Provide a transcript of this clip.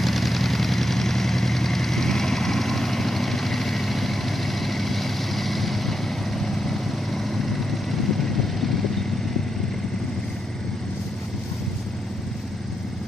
(no speech)